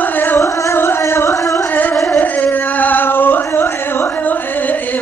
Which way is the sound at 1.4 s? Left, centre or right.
Left.